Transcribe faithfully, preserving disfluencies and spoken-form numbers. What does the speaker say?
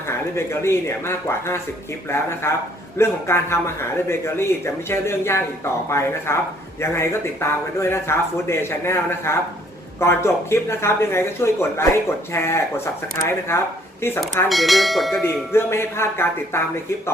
หารและเบเกอรี่เนี่ยมากกว่า ห้าสิบ คลิปแล้วนะครับ เรื่องของการทำอาหารและเบเกอรี่จะไม่ใช่เรื่องยากอีกต่อไปนะครับ ยังไงก็ติดตามกันด้วยนะครับ Food Day Channel นะครับ ก่อนจบคลิปนะครับ ยังไงก็ช่วยกดไลค์ กดแชร์ กด Subscribe นะครับ ที่สำคัญอย่าลืมกดกระดิ่งเพื่อไม่ให้พลาดการติดตามในคลิปต่อ